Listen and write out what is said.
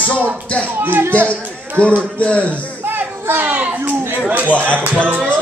On deck, you dead. Cortez. What, acapella?